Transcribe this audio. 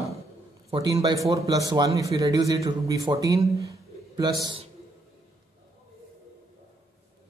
14 by 4 plus 1. If you reduce it, it would be 14 plus.